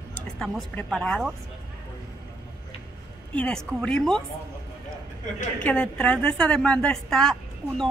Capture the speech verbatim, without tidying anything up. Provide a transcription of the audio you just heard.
Estamos preparados. Y descubrimos que detrás de esa demanda está un